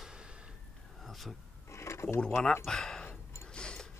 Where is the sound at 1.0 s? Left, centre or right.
Centre.